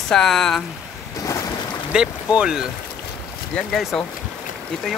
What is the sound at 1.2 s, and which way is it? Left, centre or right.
Boat, left.